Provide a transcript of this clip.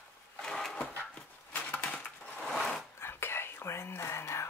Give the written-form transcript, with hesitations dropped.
Okay, we're in there now.